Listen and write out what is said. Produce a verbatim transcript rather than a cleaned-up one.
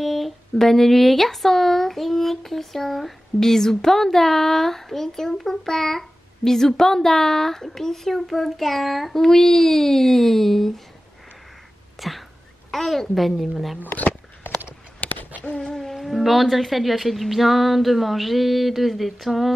Bonne nuit les garçons. Bisous panda. Bisous papa. Bisous panda. Bisous panda. Oui. Tiens. Bonne nuit mon amour. Bon, on dirait que ça lui a fait du bien de manger, de se détendre.